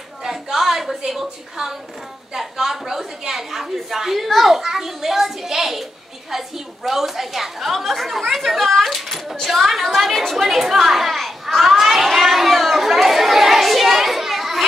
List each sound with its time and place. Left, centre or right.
0.2 s a sound: centre
2.3 s a woman's voice: centre
10.8 s children playing: centre